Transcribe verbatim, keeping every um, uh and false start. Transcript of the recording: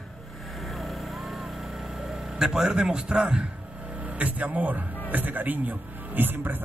De poder demostrar este amor, este cariño y siempre estar.